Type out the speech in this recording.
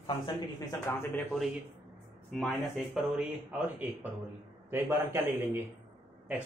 Function की definition कहाँ से ब्रेक हो रही है, -1 पर हो रही है और 1 पर हो रही है। तो एक बार हम क्या लिख लेंगे, एक्स।